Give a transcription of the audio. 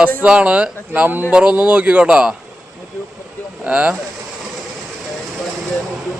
ബസ്സാണ്. നമ്പർ ഒന്ന് നോക്കിക്കോട്ടാ.